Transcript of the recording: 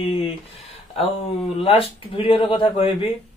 ଆଉ ଲାଷ୍ଟ ଭିଡିଓର କଥା କହିବି।